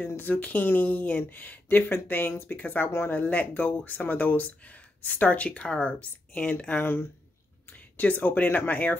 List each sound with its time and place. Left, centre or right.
0.1 s speech: left
6.8 s speech: left
7.7 s speech: left